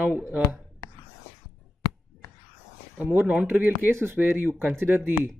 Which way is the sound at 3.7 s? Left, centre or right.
Right.